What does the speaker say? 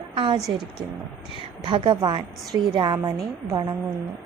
ആചരിക്കുന്നു. ഭഗവാൻ ശ്രീരാമനെ വണങ്ങുന്നു.